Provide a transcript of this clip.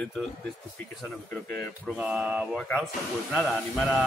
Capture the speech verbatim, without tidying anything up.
Dentro deste pique sano que creo que por unha boa causa, pois nada, animar a.